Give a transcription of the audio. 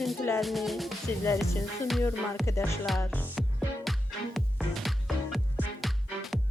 Görüntülerini sizler için sunuyorum arkadaşlar.